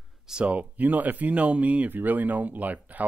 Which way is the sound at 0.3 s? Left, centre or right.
Centre.